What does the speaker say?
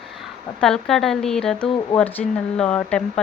ತಲಕಾಡಲ್ಲಿ ಇರೋದು original temple.